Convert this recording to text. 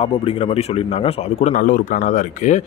அப்படிங்கிற மாதிரி சொல்லியிருந்தாங்க. ஸோ அது கூட நல்ல ஒரு பிளானாக தான் இருக்குது.